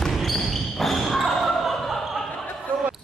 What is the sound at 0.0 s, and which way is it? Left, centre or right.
Basketball bounce, centre.